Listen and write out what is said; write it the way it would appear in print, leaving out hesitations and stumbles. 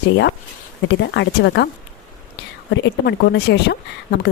ചെയ്യാം. എന്നിട്ടിത് അടച്ചു വെക്കാം. ഒരു 8 മണിക്കൂറിന് ശേഷം നമുക്ക്.